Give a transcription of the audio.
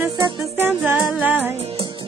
Set the stands alight.